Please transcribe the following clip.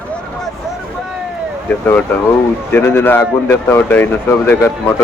দেখতে পারতাম ও যেন যেন আগুন দেখতে পারতাম, সব জায়গাত মোটর।